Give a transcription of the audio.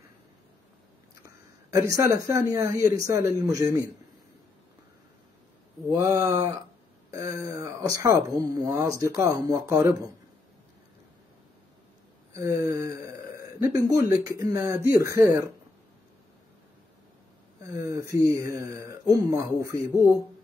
الرسالة الثانية هي رسالة للمجرمين وأصحابهم وأصدقائهم وأقاربهم. نبي نقول لك إن دير خير في أمه وفي أبوه.